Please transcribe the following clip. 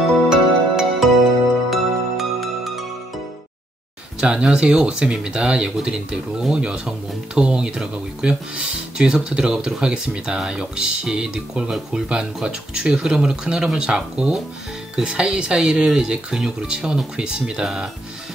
자, 안녕하세요. 오쌤입니다. 예고드린 대로 여성 몸통이 들어가고 있고요. 뒤에서부터 들어가 보도록 하겠습니다. 역시 늑골과 골반과 척추의 흐름을 큰 흐름을 잡고 그 사이사이를 이제 근육으로 채워놓고 있습니다.